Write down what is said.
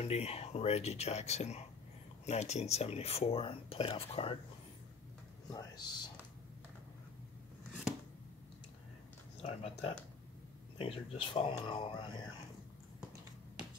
Reggie Jackson, 1974 playoff card. Nice. Sorry about that. Things are just falling all around here.